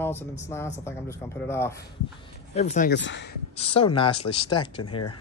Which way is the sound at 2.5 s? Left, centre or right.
Centre.